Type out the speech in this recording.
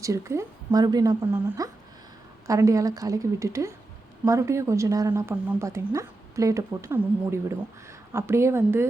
பிடிச்சிருக்கு. மறுபடியும் என்ன பண்ணணும்னா கரண்டியால் கலக்கி விட்டுட்டு மறுபடியும் கொஞ்சம் நேரம் என்ன பண்ணணும்னு பார்த்தீங்கன்னா பிளேட்டை போட்டு நம்ம மூடி விடுவோம். அப்படியே வந்து.